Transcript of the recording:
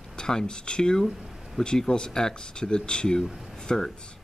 times 2, which equals x to the 2/3.